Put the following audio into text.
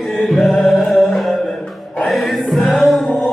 إلى أبد عزا.